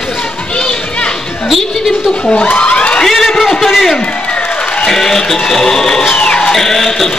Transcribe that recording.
Витя Винтухов. Или просто Винт. Этот дождь, этот.